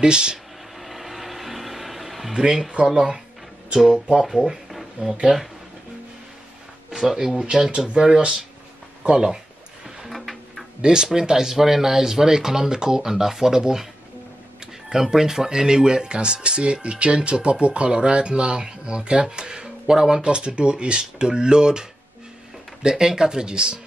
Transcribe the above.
This green color to purple. Okay, so it will change to various color. This printer is very nice, very economical and affordable. Can print from anywhere. You can see it changed to purple color right now. Okay, what I want us to do is to load the ink cartridges.